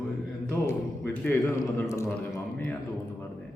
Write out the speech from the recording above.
എന്തോ വലിയ ഇത് വന്നിട്ടുണ്ടെന്ന് പറഞ്ഞു. മമ്മിയാന്ന് തോന്നുന്നു പറഞ്ഞേ.